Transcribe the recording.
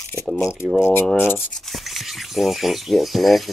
Get the monkey rolling around, getting some